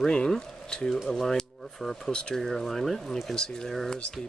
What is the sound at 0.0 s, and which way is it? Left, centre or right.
Speech, centre.